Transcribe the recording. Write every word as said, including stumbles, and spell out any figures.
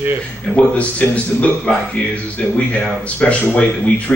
And what this tends to look like is, is that we have a special way that we treat.